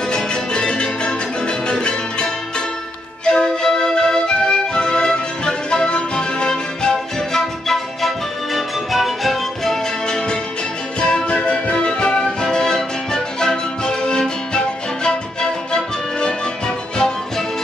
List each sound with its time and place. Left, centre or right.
0.1 s music: centre
3.3 s music: centre
10.0 s music: centre
15.7 s music: centre